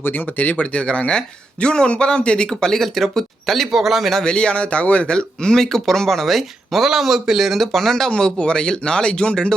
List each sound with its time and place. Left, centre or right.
0.0 s speech: left
2.5 s speech: centre
3.7 s a man's voice: centre
4.1 s speech: centre
8.1 s speech: left